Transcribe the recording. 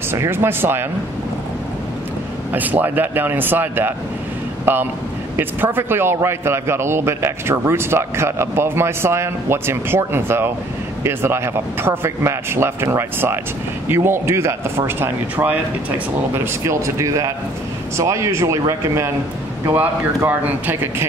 So here's my scion. I slide that down inside that. It's perfectly all right that I've got a little bit extra rootstock cut above my scion. What's important though is that I have a perfect match left and right sides. You won't do that the first time you try it. It takes a little bit of skill to do that. So I usually recommend go out in your garden, take a